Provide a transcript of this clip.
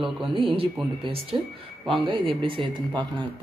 அளவுக்கு வந்து இஞ்சி பூண்டு பேஸ்ட்டு. வாங்க இது எப்படி செய்யுதுன்னு பார்க்கலாம். இப்போ.